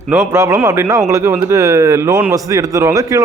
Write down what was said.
No problem அப்படின்னா உங்களுக்கு வந்துட்டு லோன் வசதி எடுத்து தருவாங்க. கீழே.